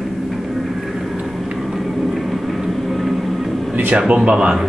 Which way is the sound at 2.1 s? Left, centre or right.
Centre.